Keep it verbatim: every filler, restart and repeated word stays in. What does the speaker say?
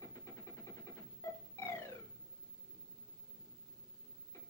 (no speech)